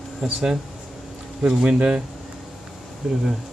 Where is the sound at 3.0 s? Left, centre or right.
Centre.